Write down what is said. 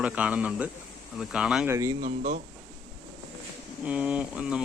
ഇവിടെ കാണുന്നുണ്ട്. അത് കാണാൻ കഴിയുന്നുണ്ടോ എന്ന്.